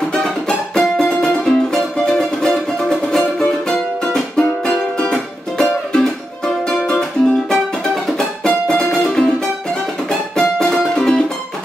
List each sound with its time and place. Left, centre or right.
0.2 s music: centre
10.6 s music: centre